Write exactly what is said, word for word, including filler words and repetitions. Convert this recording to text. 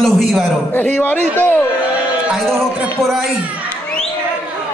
Los jíbaros? ¡El jibarito! Hay dos o tres por ahí.